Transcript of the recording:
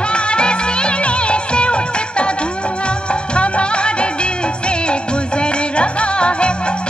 तुम्हारे सीने से उठता धुआं हमारे दिल से गुजर रहा है।